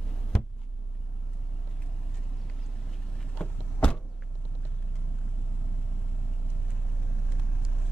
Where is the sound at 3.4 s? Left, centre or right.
Centre.